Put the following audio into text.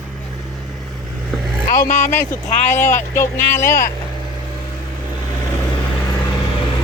เอามาแม่งสุดท้ายแล้วอะจบงานแล้วอะ